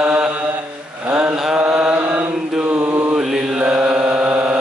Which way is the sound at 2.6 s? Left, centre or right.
Right.